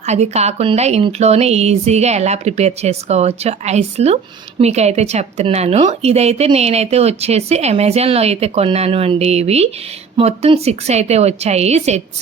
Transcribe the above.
అది కాకుండా ఇంట్లోనే ఈజీగా ఎలా ప్రిపేర్ చేసుకోవచ్చో ఐస్లు మీకైతే చెప్తున్నాను. ఇదైతే నేనైతే వచ్చేసి అమెజాన్లో అయితే కొన్నాను అండి. ఇవి మొత్తం 6 అయితే వచ్చాయి సెట్స్.